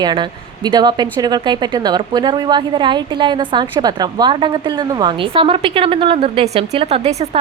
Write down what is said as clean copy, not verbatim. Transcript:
വിധവാ പെൻഷനുകൾ കൈപ്പറ്റുന്നവർ പുനർവിവാഹിതരായിട്ടില്ല എന്ന സാക്ഷ്യപത്രം വാർഡംഗത്തിൽ നിന്നും വാങ്ങി സമർപ്പിക്കണമെന്നുള്ള നിർദ്ദേശം ചില തദ്ദേശ.